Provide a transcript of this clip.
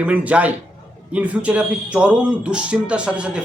Payment যায়, in ফিউচারে আপনি চরম দুশ্চিন্তার সাথে সাথে।